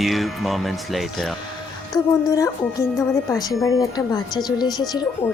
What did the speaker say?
Few moments later. তো বন্ধুরা, ও কিন্তু আমাদের পাশের বাড়ির একটা বাচ্চা চলে এসেছিলো, ওর।